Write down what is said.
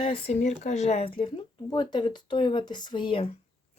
Семірка жезлів. Ну, будете відстоювати своє.